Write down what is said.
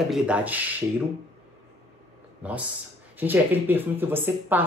Habilidade, cheiro. Nossa. Gente, é aquele perfume que você passa.